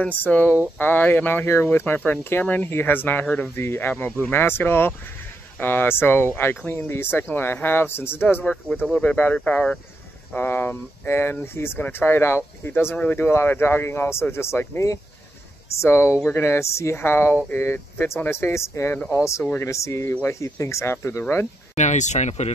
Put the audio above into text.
And so I am out here with my friend Cameron. He has not heard of the Atmoblue mask at all. So I cleaned the second one I have, since it does work with a little bit of battery power. And he's gonna try it out. He doesn't really do a lot of jogging also, just like me. So we're gonna see how it fits on his face, and also we're gonna see what he thinks after the run. Now he's trying to put it